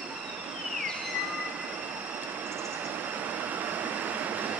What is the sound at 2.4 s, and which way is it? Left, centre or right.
Train, right.